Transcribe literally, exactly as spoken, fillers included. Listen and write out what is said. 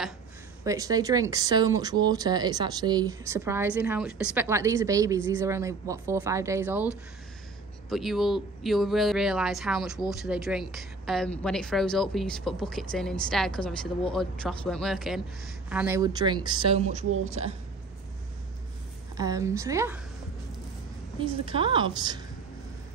Which they drink so much water, it's actually surprising how much, especially like these are babies, these are only, what, four or five days old. But you will you will really realise how much water they drink. Um, when it froze up, we used to put buckets in instead, because obviously the water troughs weren't working, and they would drink so much water. Um, so yeah, these are the calves.